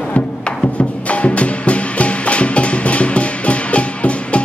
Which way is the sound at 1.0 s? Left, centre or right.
Left.